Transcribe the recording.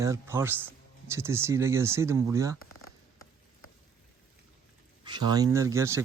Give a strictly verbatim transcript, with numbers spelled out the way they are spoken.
Eğer Pars çetesiyle gelseydim buraya, Şahinler gerçekten.